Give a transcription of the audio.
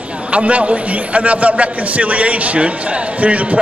And have that reconciliation through the.